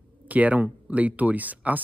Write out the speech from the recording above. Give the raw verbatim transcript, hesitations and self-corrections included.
Que eram leitores.